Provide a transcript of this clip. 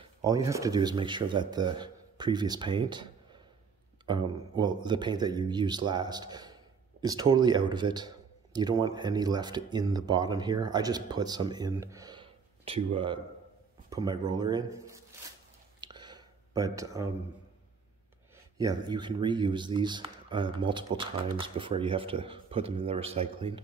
All you have to do is make sure that the previous paint, well, the paint that you used last, is totally out of it. You don't want any left in the bottom here. I just put some in to put my roller in. But yeah, you can reuse these multiple times before you have to put them in the recycling.